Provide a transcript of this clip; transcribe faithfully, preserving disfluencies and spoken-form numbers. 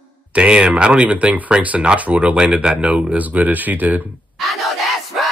Damn, I don't even think Frank Sinatra would have landed that note as good as she did. I know that's right.